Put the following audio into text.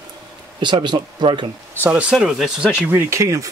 Let's hope it's not broken. So the seller of this was actually really keen